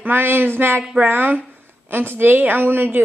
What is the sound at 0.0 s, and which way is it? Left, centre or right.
A woman's voice, right.